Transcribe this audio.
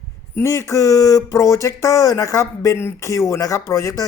นี่คือโปรเจคเตอร์นะครับ BenQ นะครับโปรเจคเตอร์